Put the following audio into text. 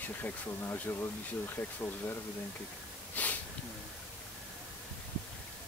Zo gek veel, nou zullen we niet zo gek veel zwerven, denk ik. Nee.